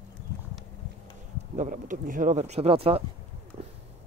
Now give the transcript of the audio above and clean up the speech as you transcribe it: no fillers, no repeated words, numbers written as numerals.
Dobra, bo to mi się rower przewraca.